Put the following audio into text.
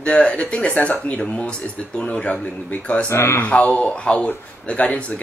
The thing that stands out to me the most is the tonal juggling, because how would the Guardians of the